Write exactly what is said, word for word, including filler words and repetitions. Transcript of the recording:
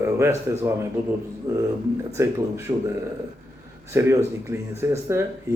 Вести з вами будуть цикл всюди серйозні клініцисти.